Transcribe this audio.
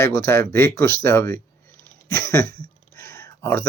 কোথায় ব্রেক কষতে হবে। অর্থাৎ।